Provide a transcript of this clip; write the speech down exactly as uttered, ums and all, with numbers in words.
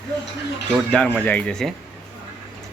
જોરદાર મજા આવી જશે.